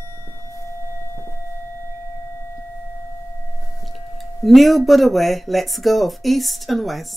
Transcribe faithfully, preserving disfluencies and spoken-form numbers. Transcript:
New Budawe lets go of East and West.